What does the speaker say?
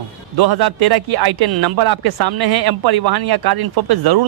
2013 की i10 number आपके सामने है। एम परिवहन या कार इन्फो पे ज़रूर।